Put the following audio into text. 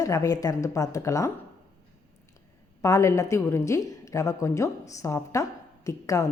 ரவையை திறந்து பார்த்துக்கலாம். பால் எல்லாத்தையும் உறிஞ்சி ரவை கொஞ்சம் சாஃப்டாக திக்காக.